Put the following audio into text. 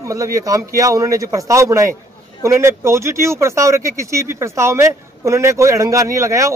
मतलब ये काम किया। उन्होंने जो प्रस्ताव बनाए, उन्होंने पॉजिटिव प्रस्ताव रखे, किसी भी प्रस्ताव में उन्होंने कोई अड़ंगा नहीं लगाया।